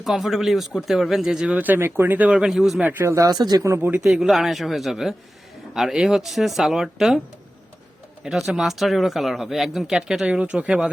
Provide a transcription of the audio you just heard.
Comfortably use করতে পারবেন, যে যেভাবে চাই মেক করে নিতে পারবেন। হিউজ ম্যাটেরিয়াল দেওয়া আছে, যে কোনো বডিতে এগুলো আনায়াসে হয়ে যাবে। আর এই হচ্ছে সালোয়ারটা, এটা হচ্ছে master yellow colour হবে, একদম ক্যাটক্যাটা ইয়েলো, চোখে বাঁধে।